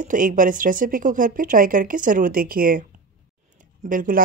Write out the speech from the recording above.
तो एक बार इस रेसिपी को घर पे ट्राई करके ज़रूर देखिए। बिल्कुल।